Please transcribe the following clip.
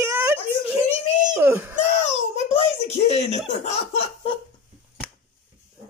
Are you kidding me? No, my Blaziken!